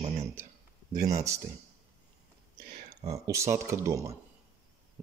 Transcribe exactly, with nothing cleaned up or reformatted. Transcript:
Момент, двенадцатый. Усадка дома.